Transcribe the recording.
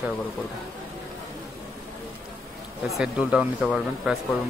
টাকা করে পড়বে। এই সেট দুলটাও নিতে পারবেন, প্রাইস পড়বে।